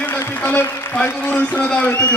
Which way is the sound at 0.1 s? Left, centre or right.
Left.